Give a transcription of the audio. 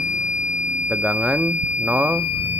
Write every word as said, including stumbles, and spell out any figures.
Tegangan nol.